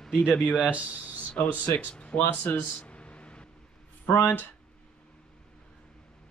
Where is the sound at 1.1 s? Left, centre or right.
Left.